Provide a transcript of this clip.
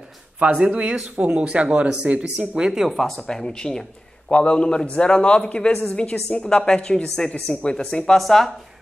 Fazendo isso, formou-se agora 150 e eu faço a perguntinha. Qual é o número de 0 a 9 que vezes 25 dá pertinho de 150 sem passar?